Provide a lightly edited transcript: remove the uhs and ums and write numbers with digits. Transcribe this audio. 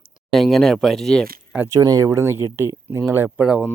എങ്ങനെയാണ് പരിചയം? അച്ചുവിനെ എവിടുന്ന് കിട്ടി? നിങ്ങൾ എപ്പോഴാണ്?